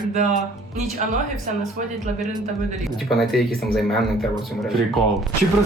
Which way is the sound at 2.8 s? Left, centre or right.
Centre.